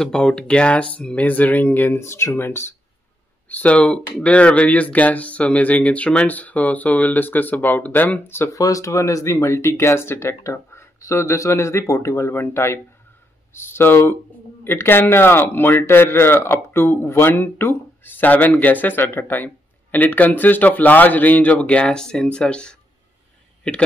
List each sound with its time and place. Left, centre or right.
0.0 s a man's voice: centre
2.0 s speech: left
3.4 s a man's voice: left
8.5 s a man's voice: left; by 22.8 s centre